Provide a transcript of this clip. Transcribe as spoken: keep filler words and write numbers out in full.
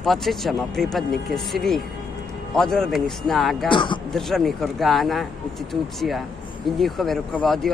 Podsećamo pripadnike svih odbrambenih snaga, državnih organa, institucija i njihove rukovodioce.